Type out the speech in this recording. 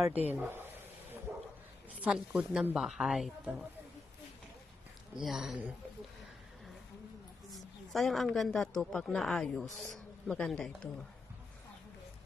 Garden. Sa likod ng bahay ito. Yan. Sayang, ang ganda to pag naayos. Maganda ito.